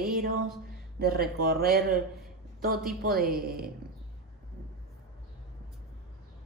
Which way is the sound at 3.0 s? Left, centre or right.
Right.